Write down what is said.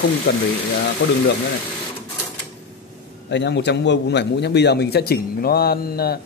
Không cần phải có đường lược nữa này. Đây nhá, 147 mũi nhá. Bây giờ mình sẽ chỉnh nó.